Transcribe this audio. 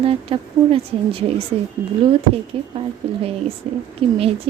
কালারটা পুরো চেঞ্জ হয়ে গেছে, ব্লু থেকে পার্পল হয়ে গেছে, কি ম্যাজিক।